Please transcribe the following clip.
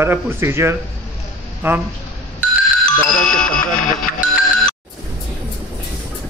सारा प्रोसीजर हम 12 से 15 मिनट में।